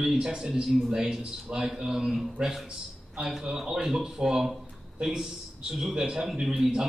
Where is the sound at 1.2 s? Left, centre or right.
Centre.